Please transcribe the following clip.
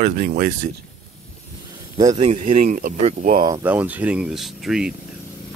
Is being wasted. That thing's hitting a brick wall. That one's hitting the street.